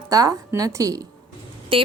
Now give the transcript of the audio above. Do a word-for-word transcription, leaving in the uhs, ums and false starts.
આપતા નથી. તે.